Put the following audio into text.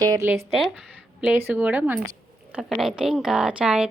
చైర్లు వేస్తే ప్లేస్ కూడా మంచి. అక్కడైతే ఇంకా చాయ్.